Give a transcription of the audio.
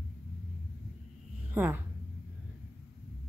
Huh.